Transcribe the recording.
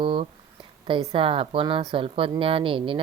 तैसा आपण स्वल्पज्ञानी.